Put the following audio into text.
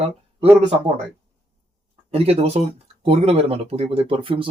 വേറൊരു സംഭവം ഉണ്ടായി. എനിക്ക് ദിവസവും കൊറിയർ വരുന്നുണ്ട്, പുതിയ പുതിയ പെർഫ്യൂംസ്.